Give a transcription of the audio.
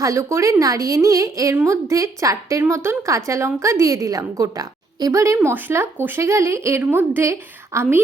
ভালো করে নাড়িয়ে নিয়ে এর মধ্যে 4টের মতন কাঁচা লঙ্কা দিয়ে দিলাম গোটা। এবারে মশলা কষে গেলে এর মধ্যে আমি